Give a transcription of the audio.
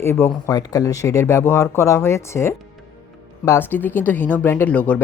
এবং white colour শেডের ব্যবহার করা হয়েছে। বাসটিতে কিন্তু হিনো ব্র্যান্ডের লোগোর।